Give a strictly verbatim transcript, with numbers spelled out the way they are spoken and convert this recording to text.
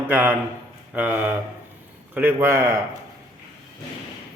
การเอ่อ เขาเรียกว่า